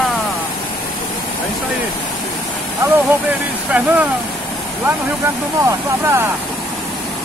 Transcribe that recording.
É isso aí. Alô, Roberiz Fernando, lá no Rio Grande do Norte. Um abraço.